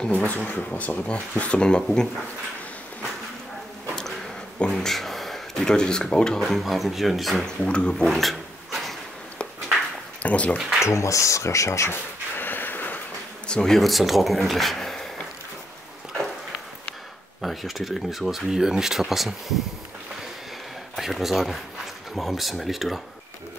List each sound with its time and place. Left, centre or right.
0.1 s speech: left; by 2.0 s centre
4.7 s speech: centre
6.4 s speech: centre
7.4 s speech: centre
8.1 s dog: centre
10.2 s speech: left
10.8 s speech: left
12.4 s gasp: left
13.5 s speech: centre
17.4 s speech: centre
20.9 s speech: centre